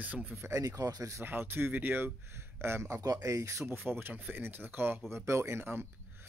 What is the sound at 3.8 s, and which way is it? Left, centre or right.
Speech, right.